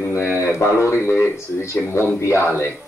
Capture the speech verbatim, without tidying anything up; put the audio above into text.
Valorile, să zicem, mondiale.